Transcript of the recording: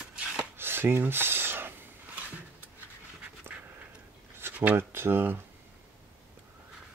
Since it's quite.